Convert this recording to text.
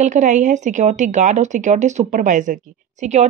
निकल कर आई है सिक्योरिटी गार्ड और सिक्योरिटी सुपरवाइजर की। सिक्योरिटी।